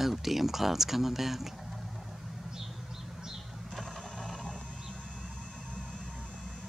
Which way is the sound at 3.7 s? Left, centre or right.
Centre.